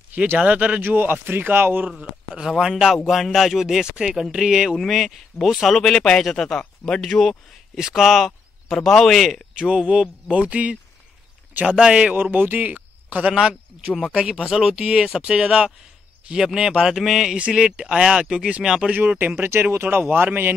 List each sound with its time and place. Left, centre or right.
0.1 s speech: right
1.9 s speech: centre
2.6 s speech: centre
5.8 s a man's voice: centre
9.6 s speech: centre
12.2 s a man's voice: right
13.3 s speech: centre
14.8 s speech: centre
18.9 s speech: right
19.5 s speech: right
20.0 s speech: right